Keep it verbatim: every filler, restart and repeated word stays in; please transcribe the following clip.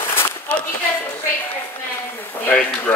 Hope you guys have a great Christmas. Thank you, Grandma.